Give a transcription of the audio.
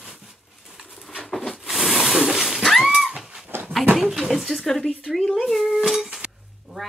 I think it's just got to be 3 layers.